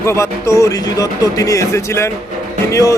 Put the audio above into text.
মুখপাত্র ঋজু দত্ত তিনি এসেছিলেন, তিনিও।